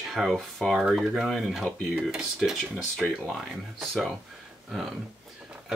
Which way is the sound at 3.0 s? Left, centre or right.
Centre.